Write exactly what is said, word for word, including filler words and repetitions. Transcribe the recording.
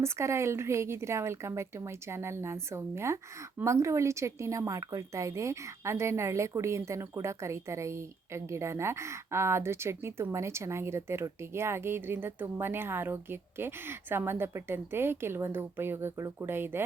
ನಮಸ್ಕಾರ ಎಲ್ಲರೂ ಹೇಗಿದ್ದೀರಾ? Welcome back to my channel. ನಾನು ಸೌಮ್ಯ. ಮಂಗಳವಳ್ಳಿ ಚಟ್ನಿನ ಮಾಡ್ಕೊಳ್ತಾ ಇದ್ದೆ. ಅಂದರೆ ನರಳೆ ಕುಡಿ ಅಂತಲೂ ಕೂಡ ಕರೀತಾರೆ ಈ ಗಿಡನ. ಅದ್ರ ಚಟ್ನಿ ತುಂಬಾ ಚೆನ್ನಾಗಿರುತ್ತೆ ರೊಟ್ಟಿಗೆ. ಹಾಗೆ ಇದರಿಂದ ತುಂಬಾ ಆರೋಗ್ಯಕ್ಕೆ ಸಂಬಂಧಪಟ್ಟಂತೆ ಕೆಲವೊಂದು ಉಪಯೋಗಗಳು ಕೂಡ ಇದೆ.